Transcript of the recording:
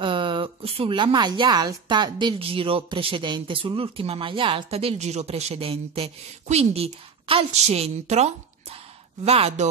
sulla maglia alta del giro precedente, sull'ultima maglia alta del giro precedente. Quindi al centro vado.